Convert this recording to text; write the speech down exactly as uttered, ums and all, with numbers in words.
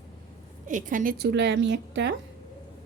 এখানে চুলায় আমি একটা